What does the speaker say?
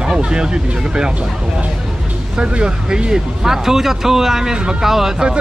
然后我今天又去理了一个非常短的头发，在这个黑夜底下，妈秃就秃，那边什么高额头？在这。